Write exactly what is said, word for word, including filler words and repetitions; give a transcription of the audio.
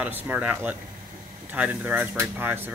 A smart outlet tied into the Raspberry Pi, so.